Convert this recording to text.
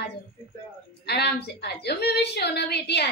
आ जाओ आराम से, आ जाओ मेरी सोना बेटी।